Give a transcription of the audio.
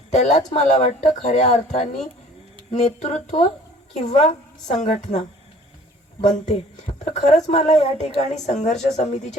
त्यालाच मला वाटतं खऱ्या अर्थाने नेतृत्व किंवा संघटना बनते. तर खरंच मला या ठिकाणी संघर्ष समितीचे.